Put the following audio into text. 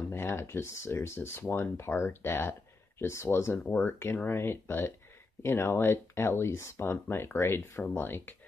That just, there's this one part that just wasn't working right, but you know, it at least bumped my grade from like